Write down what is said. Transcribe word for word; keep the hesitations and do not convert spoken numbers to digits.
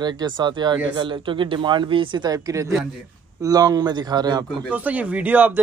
के साथ ये यस आर्टिकल है, क्योंकि डिमांड भी इसी टाइप की रहती है। हाँ जी लॉन्ग में दिखा रहे हैं आपको। बिल्कुल बिल्कुल। दोस्तों ये वीडियो आप।